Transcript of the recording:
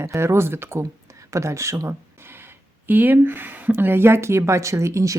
розвитку подальшого. І як її бачили інші.